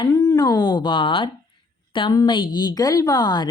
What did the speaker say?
தன்னோவார் தம்மை இகழ்வாரை.